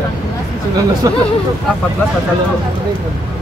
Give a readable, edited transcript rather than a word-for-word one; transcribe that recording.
19 14 14.